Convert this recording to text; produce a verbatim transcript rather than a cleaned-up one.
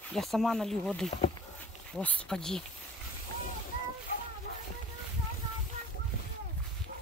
Я сама налью воды. Господи.